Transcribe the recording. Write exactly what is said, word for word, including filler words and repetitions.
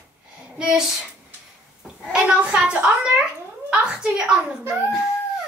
Dus, en dan gaat de ander achter je andere been.